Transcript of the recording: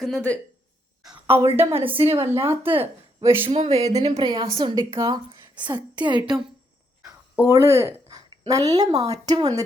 അവളുടെ മനസ്സിന് വല്ലാത്ത വിഷമം വേദനയും പ്രയാസമുണ്ട് ഇക്കാ. സത്യമായിട്ടും ഓള് നല്ല മാറ്റം വന്നിട്ടുണ്ട്.